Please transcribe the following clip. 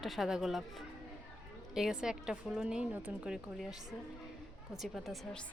একটা সাদা গোলাপ, এ গাছে একটা ফুলও নেই, নতুন করে করে আসছে, কচি পাতা ছাড়ছে।